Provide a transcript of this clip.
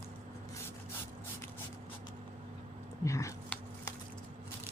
นะคะ